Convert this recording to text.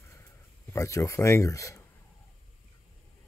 Watch your fingers.